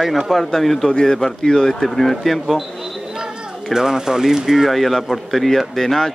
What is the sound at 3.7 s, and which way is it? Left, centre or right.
Speech, centre.